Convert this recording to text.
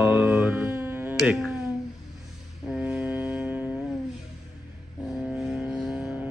और एक।